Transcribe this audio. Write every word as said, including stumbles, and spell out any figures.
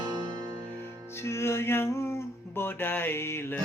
เชื่อหยังบ่ได้เลย